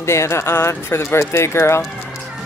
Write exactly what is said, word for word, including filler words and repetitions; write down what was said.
Bandana on for the birthday girl.